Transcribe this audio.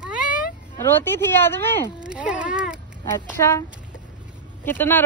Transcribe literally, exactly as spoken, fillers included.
रोती थी याद में? अच्छा, कितना?